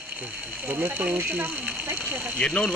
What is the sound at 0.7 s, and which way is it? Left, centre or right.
Speech, right.